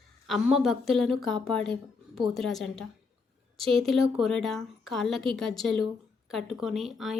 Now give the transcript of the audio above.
అమ్మ భక్తులను కాపాడే పోతురాజంట. చేతిలో కొరడ, కాళ్ళకి గజ్జెలు కట్టుకొని.